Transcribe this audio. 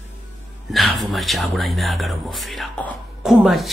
N'avuma Kyagulanyi n'ayagala omufiirako. Kumakya.